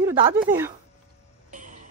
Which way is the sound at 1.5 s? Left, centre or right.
Right.